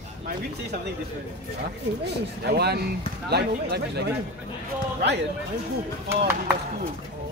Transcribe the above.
My rib say something different. Huh? That one, life is like this. Ryan? Oh, he got school.